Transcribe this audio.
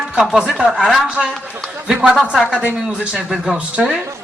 Kompozytor, aranżer, wykładowca Akademii Muzycznej w Bydgoszczy.